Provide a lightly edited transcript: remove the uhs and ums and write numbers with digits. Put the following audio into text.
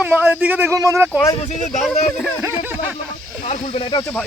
এদিকে দেখুন বন্ধুরা, কড়াই বসিয়ে ডাল দেওয়ার জন্য এদিকে চলে আসলো। আর খুলবে না, এটা হচ্ছে।